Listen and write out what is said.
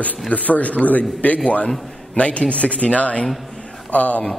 The first really big one, 1969.